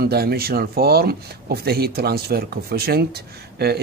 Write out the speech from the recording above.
Dimensional form of the heat transfer coefficient.